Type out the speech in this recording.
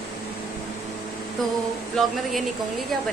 तो ब्लॉग में तो ये नहीं कहूँगी कि आप।